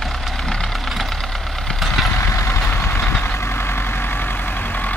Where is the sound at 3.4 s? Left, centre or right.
Left.